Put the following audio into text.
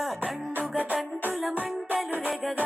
దండుగ దంటుల మంటలు రెగగా.